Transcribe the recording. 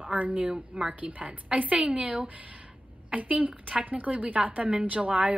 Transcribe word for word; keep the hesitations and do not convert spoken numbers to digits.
Our new marking pens. I say new, I think technically we got them in July.